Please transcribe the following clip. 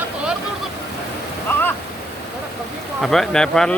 അപ്പോൾ നേപ്പാളിൽ.